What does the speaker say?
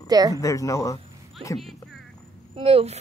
There. There's Noah. Move.